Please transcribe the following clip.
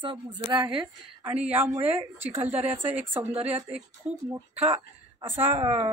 मुजरा आहे आणि यामुळे चिखलदऱ्याचं एक सौंदर्यात एक खूप मोठा असा.